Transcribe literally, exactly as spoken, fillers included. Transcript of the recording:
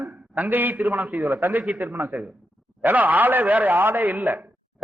தங்கையை திருமணம் செய்து, தங்கையை திருமணம் செய்து, ஏன்னா ஆளே வேற ஆளே இல்லை.